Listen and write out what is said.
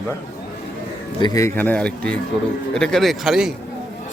আমরা দেখে এখানে আরেকটি গরু, এটা কে রে খাড়ি?